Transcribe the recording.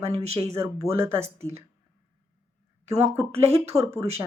साहेबांविषयी जर बोलत असतील किंवा कुठल्याही थोर पुरुषां.